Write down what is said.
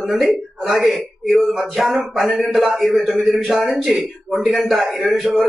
ఉందండి. అలాగే ఈ రోజు మధ్యాహ్నం 12:29 నుంచి 1:20 వరకు.